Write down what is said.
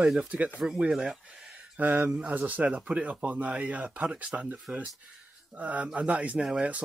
Enough to get the front wheel out. As I said, I put it up on a paddock stand at first, and that is now outside.